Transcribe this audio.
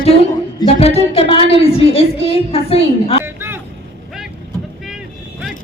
Platoon. The platoon commander is Sri S.K. Hussain.